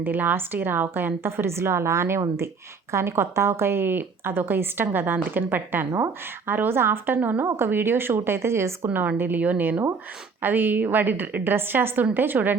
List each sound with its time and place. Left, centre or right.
0.0 s a woman's voice: right
7.4 s a woman's voice: right
8.9 s a woman's voice: right